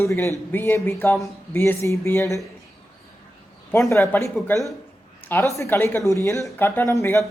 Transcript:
கல்லூரிகளில் BA, BCom, BSc, BEd போன்ற படிப்புகள் அரசு கலைக்கல்லூரியில் கட்டணம் மிக